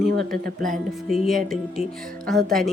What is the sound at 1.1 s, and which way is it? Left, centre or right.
Speech, centre.